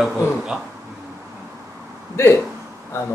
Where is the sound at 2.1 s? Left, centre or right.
Left.